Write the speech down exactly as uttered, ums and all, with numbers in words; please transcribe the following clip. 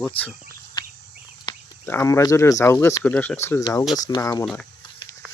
বুঝছো? আমরা যদি ঝাউ গাছ করি, অ্যাকচুয়ালি ঝাউ গাছ না মনে হয়।